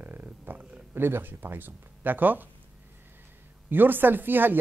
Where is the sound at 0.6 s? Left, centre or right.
Right.